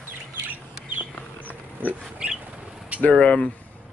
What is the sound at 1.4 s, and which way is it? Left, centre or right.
Pig, right.